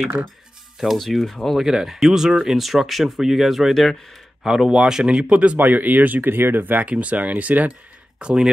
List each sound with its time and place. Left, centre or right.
0.7 s speech: centre
1.6 s speech: centre
4.5 s speech: centre
5.6 s speech: right
6.9 s speech: right
8.2 s speech: centre